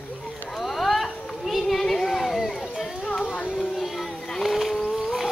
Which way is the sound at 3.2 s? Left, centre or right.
Left.